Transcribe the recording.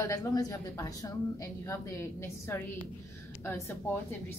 As long as you have the passion and you have the necessary support and